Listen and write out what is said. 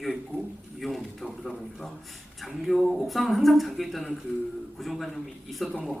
있고 이용을 못하고 그러다 보니까 옥상은 항상 잠겨 있다는 그 고정관념이 있었던 것.